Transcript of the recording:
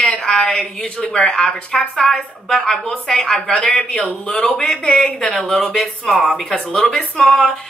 And I usually wear an average cap size, but I will say I'd rather it be a little bit big than a little bit small, because a little bit small